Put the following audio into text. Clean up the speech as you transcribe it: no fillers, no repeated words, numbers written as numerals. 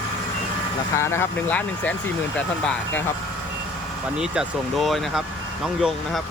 ราคานะครับ1,148,000 บาทนะครับ วันนี้จัดส่งโดยนะครับ น้องยงนะครับ